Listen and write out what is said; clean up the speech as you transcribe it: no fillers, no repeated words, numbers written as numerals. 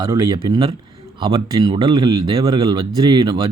அருளிய பின்னர் அவற்றின் உடல்களில் தேவர்கள்.